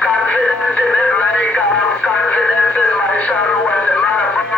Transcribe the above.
Confidence in it like I have confidence in myself when the man.